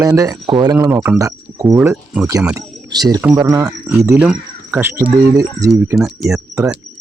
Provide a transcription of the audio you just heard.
അതിന്റെ കോലങ്ങൾ നോക്കണ്ട, കോള് നോക്കിയാൽ മതി. ശരിക്കും പറഞ്ഞാൽ ഇതിലും കഷ്ടതയിൽ ജീവിക്കണ എത്ര